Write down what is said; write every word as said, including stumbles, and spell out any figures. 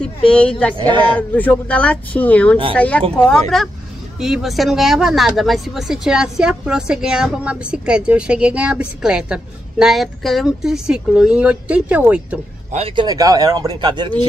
Participei daquela, É. do jogo da latinha, onde saía Ah, como cobra e você não ganhava nada, mas se você tirasse a flor, você ganhava uma bicicleta. Eu cheguei a ganhar a bicicleta. Na época era um triciclo, em oitenta e oito. Olha que legal, era uma brincadeira que